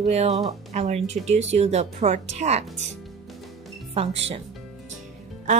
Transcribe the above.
I will introduce you the protect function.